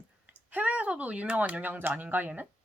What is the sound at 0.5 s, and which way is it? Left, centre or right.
Speech, right.